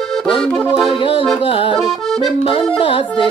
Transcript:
Cuando haya lugar, me mandas.